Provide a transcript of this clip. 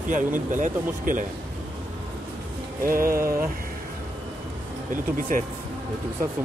فيها يومين ثلاثة مشكلة يعني. الاتوبيسات في.